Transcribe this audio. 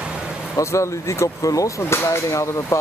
Was wel ludiek opgelost, want de leiding hadden een bepaalde.